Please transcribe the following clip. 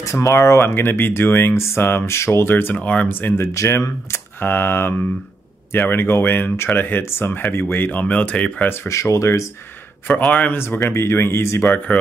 Tomorrow, I'm gonna be doing some shoulders and arms in the gym. Yeah, we're gonna go in, try to hit some heavy weight on military press for shoulders. For arms, we're gonna be doing EZ bar curls.